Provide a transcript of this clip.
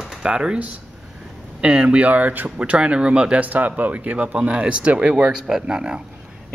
Batteries. And we're trying to remote desktop, but we gave up on that. It works, but not now.